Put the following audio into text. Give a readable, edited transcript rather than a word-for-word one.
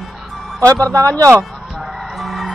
Oy, partangan nyo.